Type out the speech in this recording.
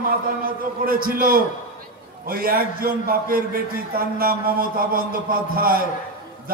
মাথা নত করেছিল ওই একজন বাপের বেটি, তার নাম মমতা বন্দ্যোপাধ্যায়।